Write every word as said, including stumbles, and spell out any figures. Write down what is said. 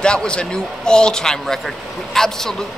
That was a new all-time record. We absolutely